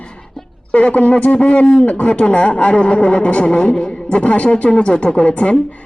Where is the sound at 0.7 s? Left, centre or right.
Left.